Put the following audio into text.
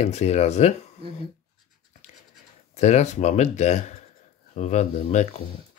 Więcej razy. Teraz mamy D. Vademecum.